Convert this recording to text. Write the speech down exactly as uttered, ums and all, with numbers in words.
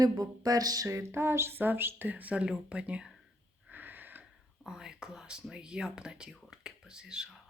Бо перший етаж завжди зальопані. Ай, класно, я б на ті горки поз'їжджала.